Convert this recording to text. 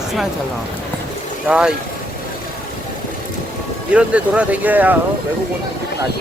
시원하게 잘 나와. 야, 이런 데 돌아다녀야 외국 온 느낌이 나지.